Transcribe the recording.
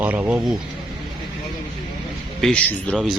Araba bu. 500 lira bizim.